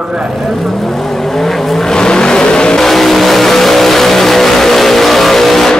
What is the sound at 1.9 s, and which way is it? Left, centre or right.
Vehicle, left.